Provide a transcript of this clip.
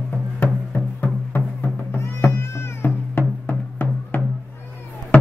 (no speech)